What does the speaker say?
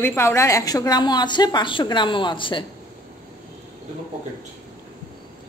Powder 100 গ্রামও আছে, 500 গ্রামও আছে। পকেট।